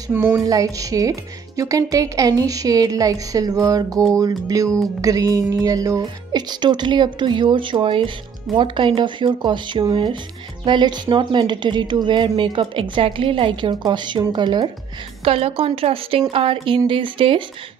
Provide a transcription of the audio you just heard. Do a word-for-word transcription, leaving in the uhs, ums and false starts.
Moonlight shade. You can take any shade like silver, gold, blue, green, yellow. It's totally up to your choice what kind of your costume is. Well, it's not mandatory to wear makeup exactly like your costume color. Color contrasting are in these days.